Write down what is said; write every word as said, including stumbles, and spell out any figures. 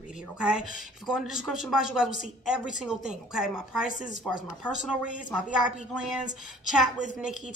Read here, okay? If you go in the description box, you guys will see every single thing, okay? My prices as far as my personal reads, my V I P plans, chat with Nikki.